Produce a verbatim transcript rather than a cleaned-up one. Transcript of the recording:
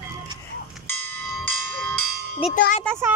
Dito ata sa